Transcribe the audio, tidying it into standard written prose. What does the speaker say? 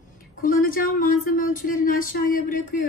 Kullanacağım malzeme ölçülerini aşağıya bırakıyorum.